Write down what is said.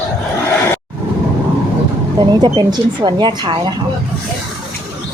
ตัวนี้จะเป็นชิ้นส่วนแยกขายนะคะ